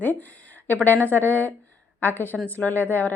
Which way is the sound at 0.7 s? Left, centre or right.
Left.